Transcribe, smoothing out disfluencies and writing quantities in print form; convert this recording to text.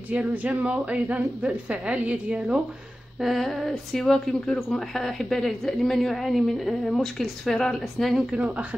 ديالو الجامه وأيضا بالفعاليه ديالو. السواك يمكنكم أحبائي الأعزاء لمن يعاني من مشكل اصفرار الأسنان يمكن اخذ.